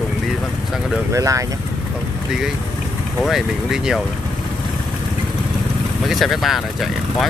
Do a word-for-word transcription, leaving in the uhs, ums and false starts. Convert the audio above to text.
Cùng đi sang con đường Lê Lai nhé. Đi cái phố này mình cũng đi nhiều rồi. Mấy cái xe Vespa này chạy khói.